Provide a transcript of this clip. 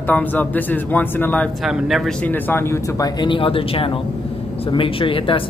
Thumbs up. This is once in a lifetime. I've never seen this on YouTube by any other channel. So make sure you hit that.